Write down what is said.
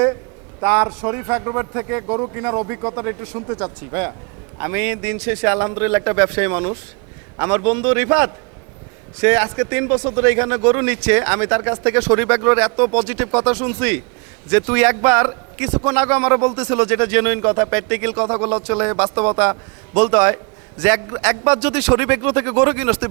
তার শরীফ অ্যাগ্রোভেট থেকে গরু কেনার অভিজ্ঞতাটা একটু শুনতে চাচ্ছি ভাইয়া। আমি দিন শেষে আলহামদুলিল্লাহ একটা ব্যবসায়ী মানুষ। আমার বন্ধু রিফাত, সে আজকে 3 বছর ধরে এখানে গরু নিচ্ছে। আমি তার কাছ থেকে শরীফ এগ্রোর এত পজিটিভ কথা শুনছি যে তুই একবার কিছুক্ষণ আগে আমারও বলতেছিল, যেটা জেনুইন কথা, প্র্যাকটিক্যাল কথাগুলো হচ্ছে বাস্তবতা বলতে হয়, যে একবার যদি শরীফ এগ্রো থেকে গরু কিনোস তুই।